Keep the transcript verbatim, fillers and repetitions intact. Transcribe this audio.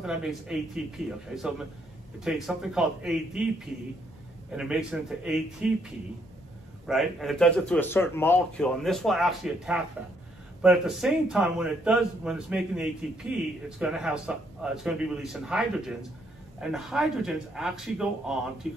That makes A T P, okay? So it takes something called A D P and it makes it into A T P, right? And it does it through a certain molecule, and this will actually attack that. But at the same time, when it does, when it's making the A T P, it's gonna have some, uh, it's gonna be releasing hydrogens, and the hydrogens actually go on to